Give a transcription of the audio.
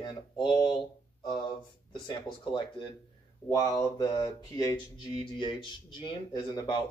In all of the samples collected, while the PHGDH gene is in about